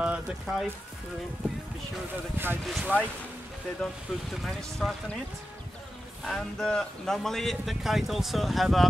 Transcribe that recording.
The kite, to be sure that the kite is light, they don't put too many struts on it. And normally the kite also have a